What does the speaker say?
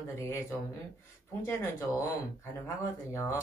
좀 통제는 좀 가능하거든요.